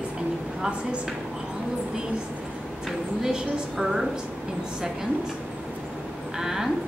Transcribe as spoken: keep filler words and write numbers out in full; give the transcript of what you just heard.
And you process all of these delicious herbs in seconds and.